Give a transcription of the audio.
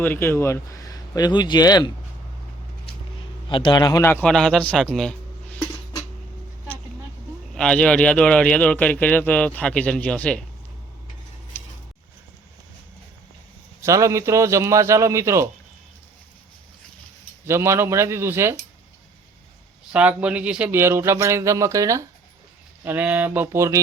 વળી કે હુવાનું, પછી હું જે એમ આ ધાણા હું નાખવાના હતા ને શાક મેં. આજે અઢિયા દોડ અઢિયા દોડ કરી કરીને તો થાકી જન જ્યો છે. ચાલો મિત્રો, જમવા ચાલો મિત્રો. જમવાનું બનાવી દીધું છે, શાક બની ગયું છે, બે રોટલા બનાવી દીધા મકાઈના અને બપોરની.